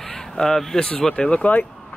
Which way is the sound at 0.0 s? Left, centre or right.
Centre.